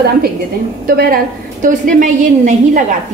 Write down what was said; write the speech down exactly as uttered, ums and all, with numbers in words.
बादाम फेंक देते हैं। तो बहरहाल, तो इसलिए मैं ये नहीं लगाती।